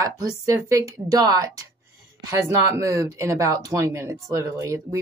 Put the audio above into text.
That Pacific dot has not moved in about 20 minutes, literally.